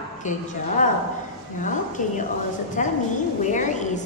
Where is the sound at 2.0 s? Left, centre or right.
Left.